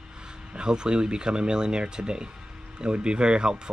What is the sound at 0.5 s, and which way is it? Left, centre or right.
Speech, right.